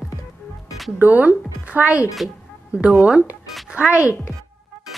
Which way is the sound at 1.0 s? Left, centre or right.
Right.